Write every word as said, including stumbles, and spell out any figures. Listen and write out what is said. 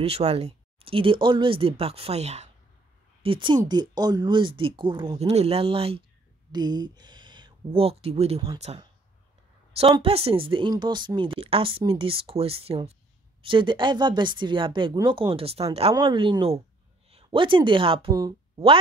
Spiritually, e dey always dey backfire. The thing dey always dey go wrong. E no dey lie lie dey work the way they want am. Some persons dey inbox me, dey ask me this question. Say, the Ever Best T V, abeg, we no come understand. I wan really know wetin dey happen. Why?